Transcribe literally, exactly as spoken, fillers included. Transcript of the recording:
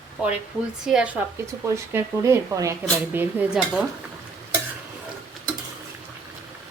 পরে খুলছি আর সব কিছু পরিষ্কার করে এরপরে একেবারে বের হয়ে যাব।